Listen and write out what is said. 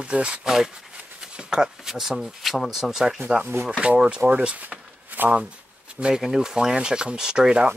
This, like, cut some sections out and move it forwards, or just make a new flange that comes straight out.